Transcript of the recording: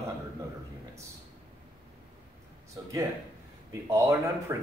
100 motor units. So again, the all or none principle.